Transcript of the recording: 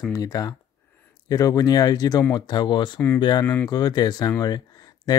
여러분이 알지도 못하고 숭배하는 그 대상을.